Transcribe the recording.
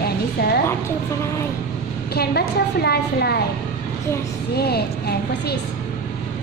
And it's a butterfly. Can butterfly fly? Yes. Yes. And what's this?